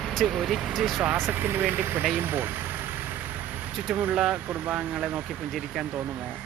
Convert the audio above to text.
ഒരിറ്റ് ശ്വാസത്തിന് വേണ്ടി പിടയുമ്പോൾ ചുറ്റുമുള്ള കുടുംബാംഗങ്ങളെ നോക്കി പുഞ്ചിരിക്കാൻ തോന്നുമോ?